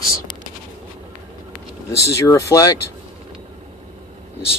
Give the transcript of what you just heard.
This is your reflect. This is